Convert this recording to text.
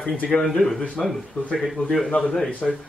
Thing to go and do at this moment. We'll take it. We'll do it another day. So.